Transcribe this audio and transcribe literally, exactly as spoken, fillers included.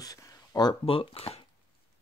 Art book.